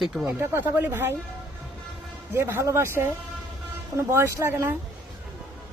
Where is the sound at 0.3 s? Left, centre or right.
Right.